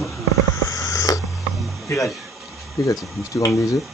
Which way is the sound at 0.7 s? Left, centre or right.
Left.